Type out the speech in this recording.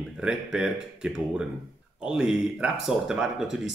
Rebberg geboren. Alle Rebsorten werden natürlich